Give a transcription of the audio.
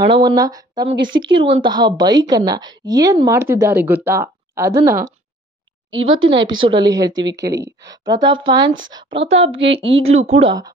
ಹಣವನ್ನು, ತಮಗೆ ಸಿಕ್ಕಿರುವಂತಹ ಬೈಕನ್ನು ಏನು ಮಾಡ್ತಿದ್ದಾರೆ ಗೊತ್ತಾ? ಅದನ್ನು ಇವತ್ತಿನ ಎಪಿಸೋಡಲ್ಲಿ ಹೇಳ್ತೀವಿ ಕೇಳಿ. ಪ್ರತಾಪ್ ಫ್ಯಾನ್ಸ್ ಪ್ರತಾಪ್ಗೆ ಈಗಲೂ ಕೂಡ